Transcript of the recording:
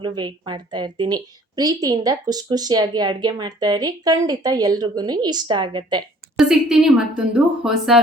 Weight ಮಾಡ್ತಾ ಇರ್ತೀನಿ. ಪ್ರೀತಿಯಿಂದ ಖುಷಿ ಖುಷಿಯಾಗಿ ಅಡುಗೆ ಮಾಡ್ತಾ ಇರಿ, ಖಂಡಿತ ಎಲ್ರಿಗೂ ಇಷ್ಟ ಆಗುತ್ತೆ. ಸಿಗ್ತೀನಿ ಮತ್ತೊಂದು ಹೊಸ.